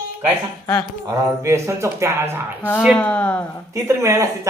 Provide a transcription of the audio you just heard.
काय सांग? हा. अरे, बेसन चकते आणायला सांगा. Shit. हा. ती तर मिळाली असती.